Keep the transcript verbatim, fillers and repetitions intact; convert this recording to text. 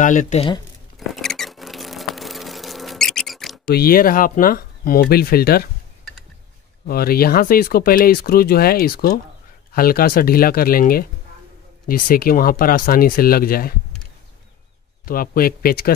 लगा लेते हैं। तो ये रहा अपना मोबिल फिल्टर, और यहाँ से इसको पहले स्क्रू जो है इसको हल्का सा ढीला कर लेंगे, जिससे कि वहाँ पर आसानी से लग जाए। तो आपको एक पेचकस।